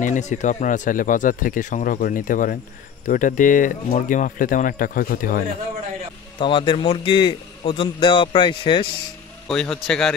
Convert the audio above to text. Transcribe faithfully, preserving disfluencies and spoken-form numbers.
নিয়ে নিয়েছি, তো আপনারা চাইলে বাজার থেকে সংগ্রহ করে নিতে পারেন। তো এটা দিয়ে মুরগি মাপলে তেমন একটা ক্ষয়ক্ষতি হয় না। তো আমাদের মুরগি ওজন দেওয়া প্রায় শেষ। ওই হচ্ছে গাড়ি।